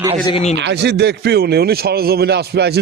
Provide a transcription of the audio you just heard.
দেখে দেখে নিয়ে নিতে। আইসি দেখবি উনি সরজমিনে আসবে, আইসি।